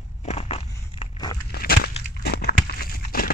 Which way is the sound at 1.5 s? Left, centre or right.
Left.